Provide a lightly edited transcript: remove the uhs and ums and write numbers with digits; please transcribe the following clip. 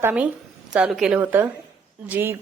आम्ही चालू केलं होतं जी.